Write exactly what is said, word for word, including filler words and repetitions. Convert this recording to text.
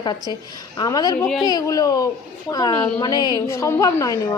দেখাচ্ছে। আমাদের পক্ষে এগুলো মানে সম্ভব নয় নেওয়া।